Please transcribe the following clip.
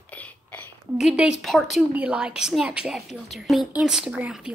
Good Days Part 2 be like Snapchat filter. I mean Instagram filter.